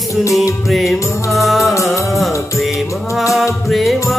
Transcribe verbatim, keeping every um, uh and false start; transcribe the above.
యేసుని ప్రేమ ప్రేమ ప్రేమ.